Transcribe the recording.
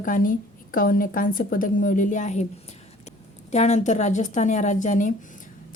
आणि 51 कांस्य पदक मिळवलेले आहे. त्यानंतर राजस्थान या राज्याने.